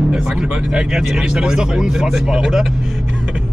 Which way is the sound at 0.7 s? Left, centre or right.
Centre.